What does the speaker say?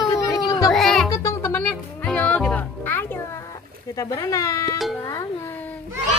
Ikut dong temannya. Ayo gitu. Ayo. Kita berenang. Banget.